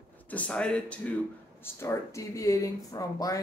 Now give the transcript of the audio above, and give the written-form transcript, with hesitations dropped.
Decided to start deviating from buying.